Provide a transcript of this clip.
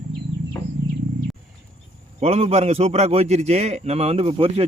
குழம்பு பாருங்கள், சூப்பராக கொதிச்சிருச்சு. நம்ம வந்து இப்போ பொரிச்சு.